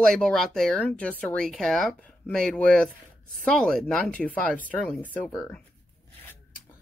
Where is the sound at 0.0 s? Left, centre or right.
Centre.